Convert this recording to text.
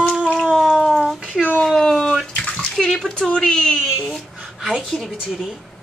Oh, cute. Cutie patootie. Hi, cutie patootie.